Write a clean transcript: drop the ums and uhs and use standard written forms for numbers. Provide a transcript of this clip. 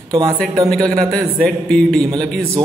तो वहां से एक टर्म निकल कर आता है ZPD, मतलब कि।